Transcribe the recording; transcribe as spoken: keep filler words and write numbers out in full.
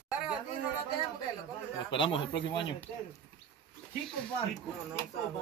Lo esperamos el próximo año. Chico, barco.